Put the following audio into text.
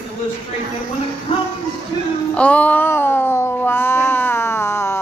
Illustrate that when it comes to Oh, wow.